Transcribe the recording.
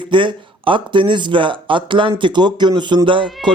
Akdeniz ve Atlantik Okyanusu'nda.